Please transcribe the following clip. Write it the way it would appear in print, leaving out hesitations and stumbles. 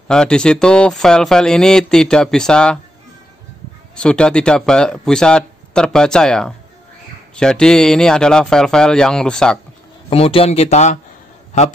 Di situ file-file ini sudah tidak bisa terbaca ya. Jadi ini adalah file-file yang rusak. Kemudian kita hapus.